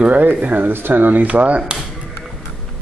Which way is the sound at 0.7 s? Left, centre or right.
Right.